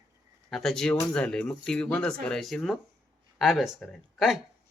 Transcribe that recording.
आता जेवण झालंय, मग टीव्ही बंदच करायची, मग अभ्यास करायचा. काय?